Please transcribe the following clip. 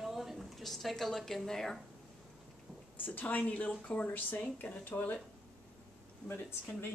On and just take a look in there. It's a tiny little corner sink and a toilet, but it's convenient.